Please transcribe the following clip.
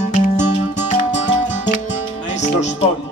Maestro Spogli.